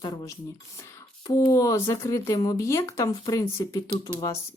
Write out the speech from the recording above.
Осторожні. По закритим об'єктам, в принципі, тут у вас.